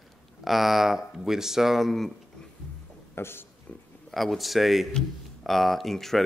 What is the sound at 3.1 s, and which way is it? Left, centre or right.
Speech, left.